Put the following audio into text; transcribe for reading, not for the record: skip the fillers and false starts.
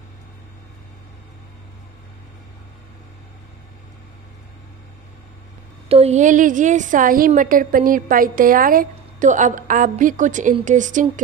तो ये लीजिए, शाही मटर पनीर पाई तैयार है। तो अब आप भी कुछ इंटरेस्टिंग।